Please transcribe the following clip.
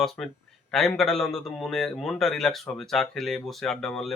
10 minute time কাটালে অন্তত মনটা রিল্যাক্স হবে, চা খেলে বসে আড্ডা মারলে।